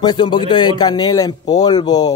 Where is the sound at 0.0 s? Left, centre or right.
Centre.